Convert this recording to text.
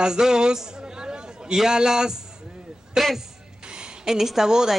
Las 2 y a las 3. En esta boda.